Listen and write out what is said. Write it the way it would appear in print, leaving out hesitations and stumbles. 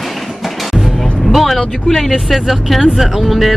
Bon alors du coup là il est 16h15, on est